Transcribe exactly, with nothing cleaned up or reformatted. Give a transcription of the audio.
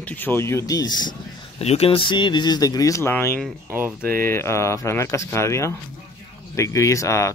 To show you this. As you can see, this is the grease line of the uh, Freightliner Cascadia, the grease uh,